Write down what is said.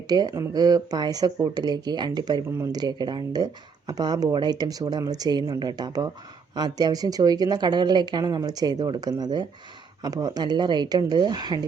നമുക്ക് പായസക്കൂട്ടിലേക്ക് അണ്ടിപ്പരിപ്പും മുന്തിരിയൊക്കെ ഇടാനുണ്ട്. അപ്പോൾ ആ ബോർഡ് ഐറ്റംസ് കൂടെ നമ്മൾ ചെയ്യുന്നുണ്ട് കേട്ടോ. അപ്പോൾ അത്യാവശ്യം ചോദിക്കുന്ന കടകളിലേക്കാണ് നമ്മൾ ചെയ്ത് കൊടുക്കുന്നത്. അപ്പോൾ നല്ല റേറ്റ് ഉണ്ട്. അണ്ടി.